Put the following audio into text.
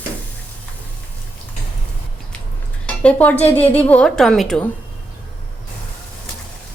এ পর্যায়ে দিয়ে দিব টমেটো।